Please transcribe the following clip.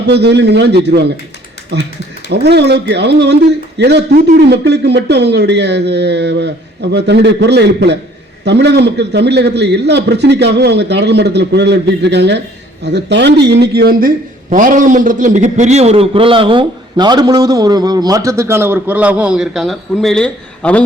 40 தொகுதியில் நின்னாலும் ஜெயிச்சிருவாங்க. அவ்வளோ அளவுக்கு அவங்க வந்து ஏதோ தூத்துக்குடி மக்களுக்கு மட்டும் அவங்களுடைய தன்னுடைய குரலை எழுப்பலை. தமிழக மக்கள், தமிழகத்தில் எல்லா பிரச்சனைக்காகவும் அவங்க நாடாளுமன்றத்தில் குரல் எழுப்பிட்டு இருக்காங்க. அதை தாண்டி இன்னைக்கு வந்து பாராளுமன்றத்தில் மிகப்பெரிய ஒரு குரலாகவும் நாடு முழுவதும் ஒரு மாற்றத்துக்கான ஒரு குரலாகவும் அவங்க இருக்காங்க. உண்மையிலேயே அவங்க.